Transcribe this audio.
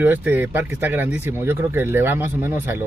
Este parque está grandísimo. Yo creo que le va más o menos a